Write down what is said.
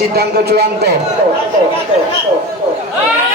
সিদ্ধান্ত চূড়ান্ত।